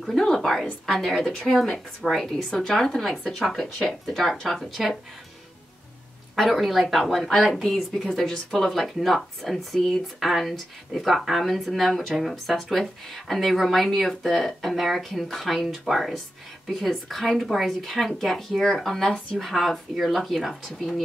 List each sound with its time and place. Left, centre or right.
0.0 s a woman's voice: centre
6.3 s a woman's voice: centre
8.7 s speech: centre